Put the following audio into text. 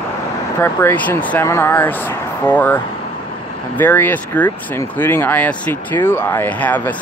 Preparation seminars for various groups, including ISC2. I have a